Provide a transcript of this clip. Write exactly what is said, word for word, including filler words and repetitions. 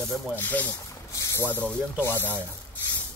Pemo Yampemo, Cuatro Vientos Batalla.